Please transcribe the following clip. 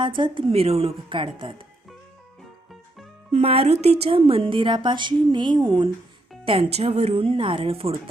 वाजत मिरवणूक काढतात. मारुतीच्या मंदिरापाशी नेऊन त्यांच्यावरून नारळ फोडतात.